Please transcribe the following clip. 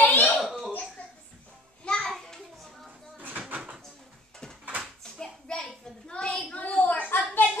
No. Just put this. No. Get ready for the big war of